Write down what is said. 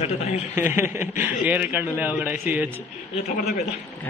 ये कन्नुले अवघड आहे CH.